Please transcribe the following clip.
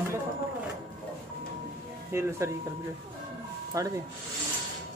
ये लो सर, ये कर काट दिया।